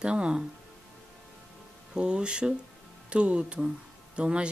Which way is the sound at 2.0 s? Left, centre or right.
Centre.